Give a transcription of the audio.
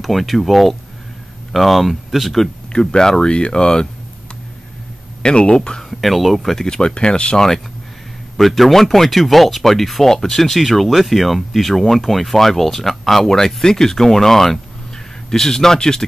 1.2 volt. This is a good battery. Eneloop, I think it's by Panasonic. But they're 1.2 volts by default. But since these are lithium, these are 1.5 volts. Now, what I think is going on, this is not just a